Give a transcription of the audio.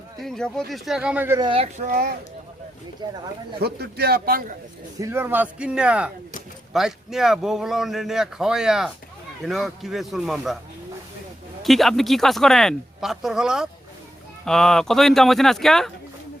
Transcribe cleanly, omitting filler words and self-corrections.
325 টাকা কামাই করে 170 টাকা সিলভার মাছ কিনা বাইক নিয়ে বউ বলা নিয়ে খাওয়াইয়া এন কি চলবো আমরা? আপনি কি কাজ করেন? পাথর খোলা। কত ইনকাম হয়েছে আজকে?